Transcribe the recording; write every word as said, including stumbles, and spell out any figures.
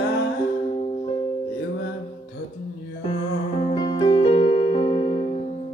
Yêu em thật nhiều.